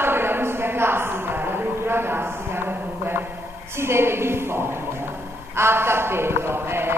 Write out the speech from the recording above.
Che la musica classica, la cultura classica comunque si deve diffondere a tappeto.